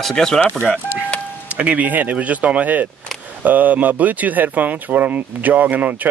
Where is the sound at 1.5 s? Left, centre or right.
Centre.